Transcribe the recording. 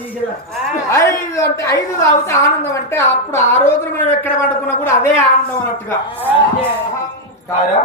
5 అంటే 5 తాగితే ఆనందం అంటే అప్పుడు ఆ రోజున మనం ఎక్కడ పండుకున్నా కూడా అదే ఆనందం అన్నట్టుగా కాదా?